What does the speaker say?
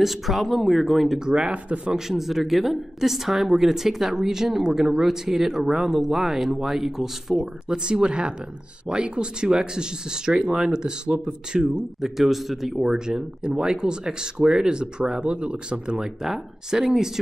This problem, we are going to graph the functions that are given. This time, we're going to take that region and we're going to rotate it around the line y equals 4. Let's see what happens. Y equals 2x is just a straight line with a slope of 2 that goes through the origin, and y equals x squared is the parabola that looks something like that. Setting these two